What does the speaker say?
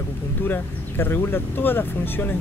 Acupuntura que regula todas las funciones.